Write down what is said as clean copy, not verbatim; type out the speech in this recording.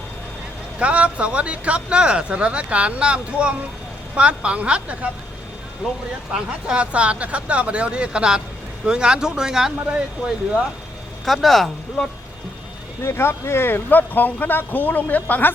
ครับ สวัสดีครับเนอะสถานการณ์น้ำท่วมบ้านปางฮัดนะครับ โรงเรียนปางฮัดสหศาสตร์นะครับเนอะ บ่าเดี่ยวนี้ขนาดหน่วยงานทุกหน่วยงานมาได้ช่วยเหลือครับเนอะ รถนี่ครับ นี่รถของคณะครูโรงเรียนปางฮัด